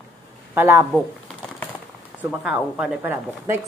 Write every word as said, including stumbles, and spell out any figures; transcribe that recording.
Palabok. So makaon pa na palabok. Next.